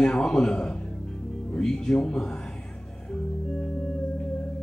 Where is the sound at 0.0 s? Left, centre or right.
Centre.